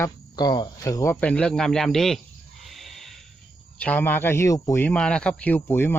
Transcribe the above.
ครับก็ถือว่าเป็นเรื่องงามยามดี ชาวมาก็หิ้วปุ๋ยมานะครับหิ้วปุ๋ยมา